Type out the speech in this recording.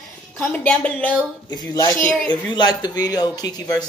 Comment down below. If you like it, if you like the video, Kiki versus.